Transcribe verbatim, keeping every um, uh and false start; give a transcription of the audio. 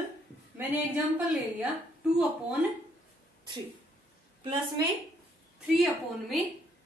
मैंने एग्जांपल ले लिया two upon three plus में थ्री अपॉन में।